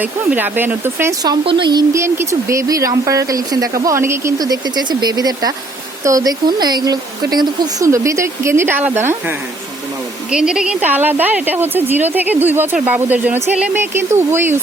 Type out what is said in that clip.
আলাইকুম, আমি রাবেয়া নূর। তো ফ্রেন্ডস, সম্পূর্ণ ইন্ডিয়ান কিছু বেবি রামপারের কালেকশন দেখাবো। অনেকে কিন্তু দেখতে চাইছে বেবিদেরটা। তো দেখুন, এগুলো এটা কিন্তু খুব সুন্দর। ভিতরে গেঞ্জিটা আলাদা না? হ্যাঁ, সম্পূর্ণ আলাদা। গেঞ্জিটা কিন্তু আলাদা। এটা হচ্ছে 0 থেকে 2 বছর বাবুদের জন্য, ছেলে মেয়ে কিন্তু উভয়ই ইউজ।